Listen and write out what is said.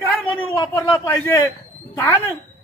म्हणून वापरला पाहिजे. दान.